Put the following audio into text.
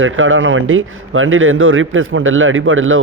ரெக்கார்டான வண்டி. வண்டியில் எந்த ஒரு ரீப்ளேஸ்மெண்ட் இல்லை, அடிபாடு இல்லை.